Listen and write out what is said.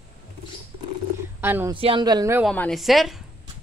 Anunciando el nuevo amanecer.